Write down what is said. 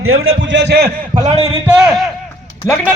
દેવને પૂજે છે, ફલાણી રીતે લગ્ન.